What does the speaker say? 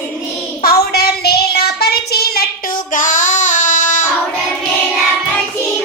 Powder నేల పరిచినట్టుగా.